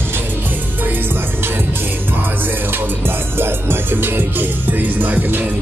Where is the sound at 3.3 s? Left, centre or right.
Right.